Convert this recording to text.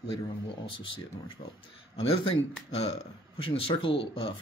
Later on, we'll also see it in orange belt. The other thing, pushing the circle.